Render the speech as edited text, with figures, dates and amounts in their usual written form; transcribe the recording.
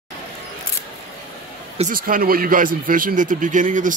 Is this kind of what you guys envisioned at the beginning of the